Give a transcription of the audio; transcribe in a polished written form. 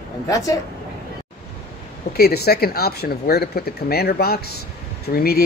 And that's it. Okay, the second option of where to put the Commander box to remediate.